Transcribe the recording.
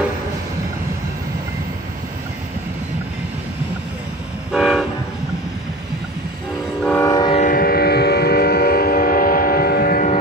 (no speech)